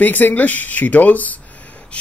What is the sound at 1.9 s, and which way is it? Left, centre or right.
Gasp, left.